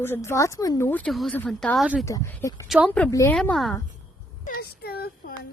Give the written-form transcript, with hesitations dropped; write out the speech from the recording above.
Уже 20 минут його завантажуєте. В чому проблема? Наш телефон.